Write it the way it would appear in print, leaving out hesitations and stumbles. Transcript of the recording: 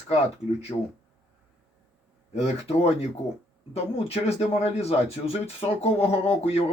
Отключу електроніку. Тому через деморалізацію. З 40-го року.